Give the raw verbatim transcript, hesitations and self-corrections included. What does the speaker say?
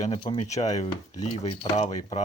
Я не помічаю лівий, правий, правий.